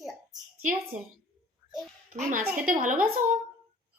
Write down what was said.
ঠিক আছে। তুমি মাছ খেতে ভালোবাসো?